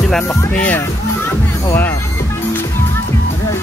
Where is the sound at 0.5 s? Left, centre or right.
Centre.